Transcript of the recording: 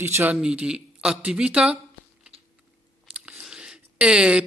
Anni di attività e